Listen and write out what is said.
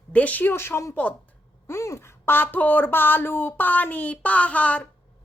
দেশীয় সম্পদ, পাথর, বালু, পানি, পাহাড়।